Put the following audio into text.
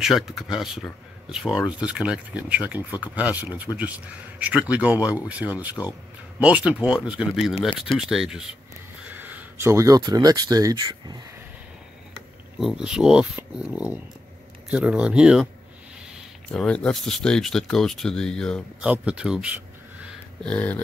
Check the capacitor as far as disconnecting it and checking for capacitance. We're just strictly going by what we see on the scope. Most important is going to be the next two stages. So we go to the next stage, move this off, and we'll get it on here. All right, that's the stage that goes to the output tubes. And